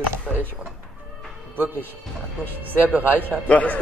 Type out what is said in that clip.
Gespräch und wirklich hat mich sehr bereichert.